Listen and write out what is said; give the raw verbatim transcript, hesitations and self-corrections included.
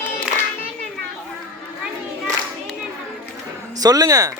சொல்லுங்க.